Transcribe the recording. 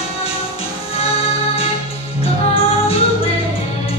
Go away.